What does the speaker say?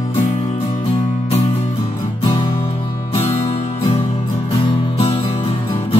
(no speech)